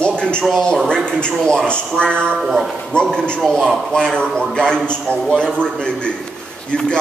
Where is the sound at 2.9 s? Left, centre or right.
Centre.